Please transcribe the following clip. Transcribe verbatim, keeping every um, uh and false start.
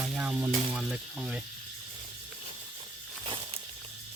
ยาวๆมวนๆเลยพี่น้องเอ้ย